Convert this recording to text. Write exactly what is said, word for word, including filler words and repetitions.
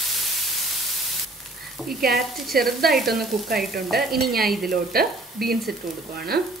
ഈ ക്യാരറ്റ് ചെറുതായിട്ടൊന്ന് കുക്കായിട്ടുണ്ട്. ഇനി ഞാൻ ഇതിലോട്ട് ബീൻസ് ഇട്ട് കൊടുക്കുവാണ്.